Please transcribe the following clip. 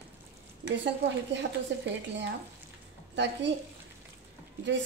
बेसन को हल्के हाथों से फेंट लें आप, ताकि जो।